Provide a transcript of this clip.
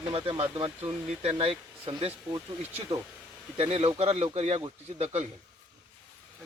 माध्यमातून मी त्यांना एक संदेश पोहोचू इच्छितो की त्यांनी लवकरात लवकर या गोष्टीची दखल घ्यावी.